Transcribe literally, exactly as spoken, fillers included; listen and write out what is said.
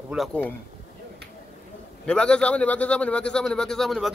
Kubulako omu. Ne bagezaamu, ne bagezaamu, ne bagezaamu, ne bagezaamu, ne.